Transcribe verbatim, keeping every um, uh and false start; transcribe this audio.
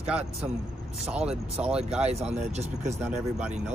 Got some solid, solid guys on there just because not everybody knows.